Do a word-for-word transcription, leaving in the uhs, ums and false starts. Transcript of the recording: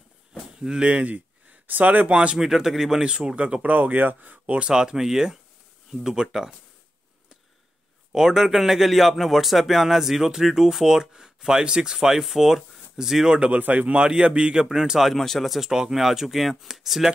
लें जी, साढ़े पाँच मीटर तकरीबन इस सूट का कपड़ा हो गया और साथ में ये दुपट्टा। ऑर्डर करने के लिए आपने व्हाट्सएप पे आना है zero three two four five six five four zero double five. Maria B के प्रिंट्स आज माशाल्लाह से स्टॉक में आ चुके हैं। सिलेक्ट।